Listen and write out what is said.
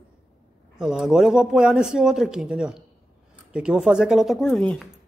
Olha lá, agora eu vou apoiar nesse outro aqui, entendeu? E aqui eu vou fazer aquela outra curvinha.